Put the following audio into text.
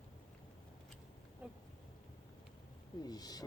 Ixi.